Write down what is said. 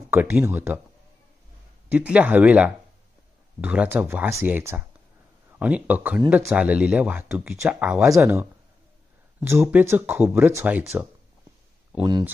कठीण होतं. तिथल्या हवेला धुराचा वास यायचा आणि अखंड चाललेल्या वाहतुकीच्या आवाजानं झोपेचं खोबरच व्हायचं. उंच.